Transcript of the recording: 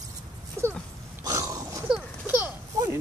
What?